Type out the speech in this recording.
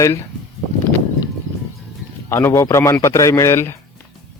अनुभव प्रमाणपत्रही मिळेल.